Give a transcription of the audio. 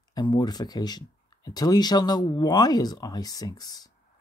and mortification, until he shall know why his eye sinks.